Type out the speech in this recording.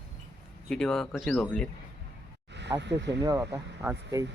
चिडी बघा कशी झोपली. आज तर शनिवार होता, आज काही.